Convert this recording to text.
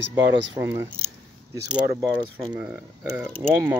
These water bottles from Walmart.